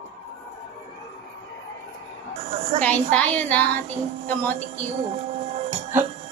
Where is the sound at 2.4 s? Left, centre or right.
Right.